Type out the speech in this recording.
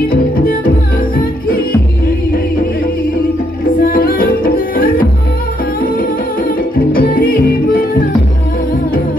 Salam.